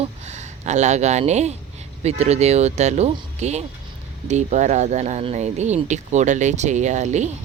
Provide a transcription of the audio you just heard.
అలాగానే పితృదేవతలుకి దీపారాధన అనేది ఇంటికి కోడలే చేయాలి.